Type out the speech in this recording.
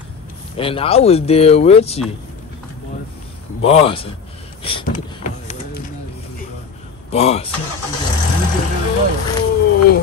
And I was there with you. Boss. Boss.